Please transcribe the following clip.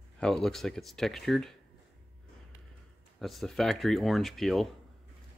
How it looks like it's textured. That's the factory orange peel.